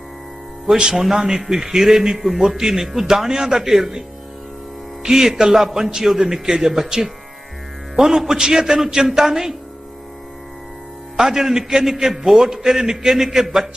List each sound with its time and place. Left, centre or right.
0.8 s a man's voice: right
1.0 s a man's voice: centre
5.0 s a man's voice: centre
11.2 s a man's voice: centre